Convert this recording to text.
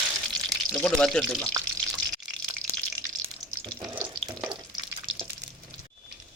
இதை போட்டு வறுத்து எடுத்துக்கலாம்.